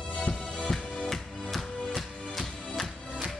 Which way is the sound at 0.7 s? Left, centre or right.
Centre.